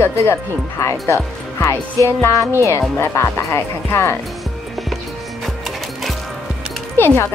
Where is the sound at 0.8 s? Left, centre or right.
Left.